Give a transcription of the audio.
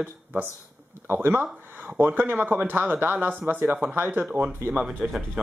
Was auch immer. Und könnt ihr mal Kommentare da lassen, was ihr davon haltet. Und wie immer wünsche ich euch natürlich noch